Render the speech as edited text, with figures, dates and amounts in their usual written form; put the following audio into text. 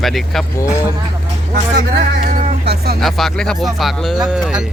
สวัสดีครับผม ฝากซ่องได้ ฝากเลยครับผมฝากเลย